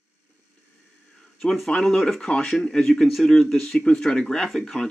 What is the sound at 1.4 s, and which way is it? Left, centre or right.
Speech, centre.